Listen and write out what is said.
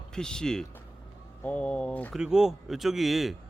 PC, 그리고 이쪽이.